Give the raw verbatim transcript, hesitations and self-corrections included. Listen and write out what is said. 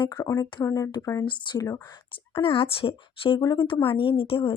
অনেক ধরনের ডিফারেন্স ছিল, মানে আছে, সেইগুলো কিন্তু মানিয়ে নিতে হয়েছে।